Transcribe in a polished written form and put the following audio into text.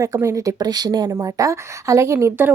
రకమైన డిప్రెషనే అనమాట. అలాగే నిద్ర.